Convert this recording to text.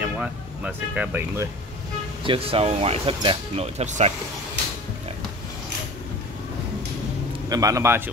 W MCK 70. Trước sau ngoại thất đẹp, nội thất sạch. Đấy. Em bán là 3 triệu.